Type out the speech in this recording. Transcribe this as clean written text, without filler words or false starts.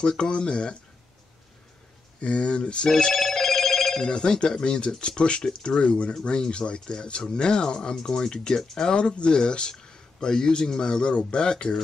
Click on that, and it says, and I think that means it's pushed it through when it rings like that. So now I'm going to get out of this by using my little back arrow.